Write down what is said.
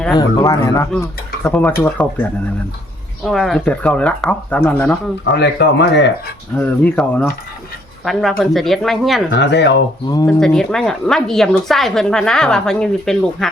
เออ ประมาณนี้เนาะ แต่ผมว่าถือว่า 98 นั่นแหละแม่น ว่า หรือ 89 เลยละ เอ้า ตามนั้นแหละเนาะ เอาเลขเก้ามาแท้ เออ มีเก้าเนาะ ฝันว่าเพิ่นเสด็จมาเฮียน หาใส่เอา เพิ่นเสด็จมา มาเยี่ยมลูกชายเพิ่นพะนะ ว่าเพิ่นอยู่เป็นลูกฮัก